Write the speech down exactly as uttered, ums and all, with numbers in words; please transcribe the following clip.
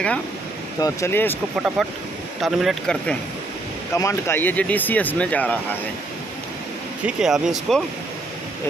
तो चलिए इसको फटाफट टर्मिनेट करते हैं कमांड का। ये जो D C S में जा रहा है, ठीक है। अभी इसको।